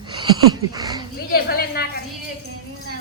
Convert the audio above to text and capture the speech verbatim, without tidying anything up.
વિજય ભલે ના કરે. વિવેક.